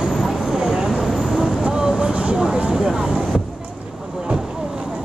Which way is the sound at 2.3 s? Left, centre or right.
Centre.